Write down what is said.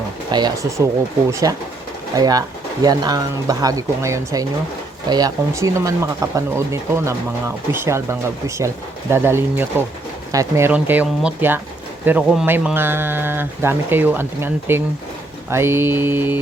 Kaya susuko po siya. Kaya yan ang bahagi ko ngayon sa inyo. Kaya kung sino man makakapanood nito ng mga opisyal, barangay opisyal, dadalhin nyo to. Kahit meron kayong mutya, pero kung may mga gamit kayo, anting-anting, ay.